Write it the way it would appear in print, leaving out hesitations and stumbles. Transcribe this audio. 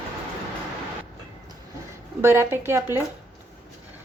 बऱ्यापैकी आपले.